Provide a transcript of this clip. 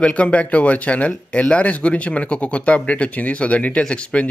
Welcome back to our channel. LRS గురించి మనకు ఒక కొత్త అప్డేట్ వచ్చింది. సో దాని డీటెయిల్స్ ఎక్స్ప్లెయిన్.